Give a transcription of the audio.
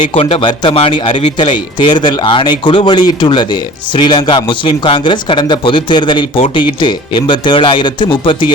கொண்ட வர்த்தமானி அறிவித்தலை தேர்தல் ஆணைக்குழு வெளியிட்டுள்ளது. ஸ்ரீலங்கா முஸ்லிம் காங்கிரஸ் கடந்த பொதுத் தேர்தலில் போட்டியிட்டு 87,038